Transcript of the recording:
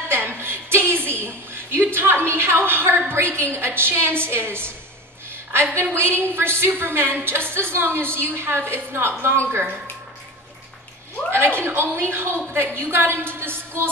Them. Daisy, you taught me how heartbreaking a chance is. I've been waiting for Superman just as long as you have, if not longer. And I can only hope that you got into the school.